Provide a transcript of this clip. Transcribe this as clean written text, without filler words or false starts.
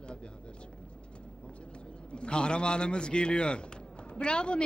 Kahramanımız geliyor. Bravo.